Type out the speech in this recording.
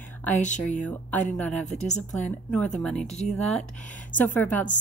I assure you, I do not have the discipline nor the money to do that. So for about